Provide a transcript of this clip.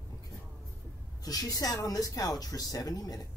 Okay. So she sat on this couch for 70 minutes.